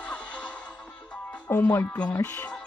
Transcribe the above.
Oh my gosh.